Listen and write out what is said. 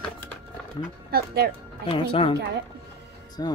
Oh, there. I think we got it. It's on.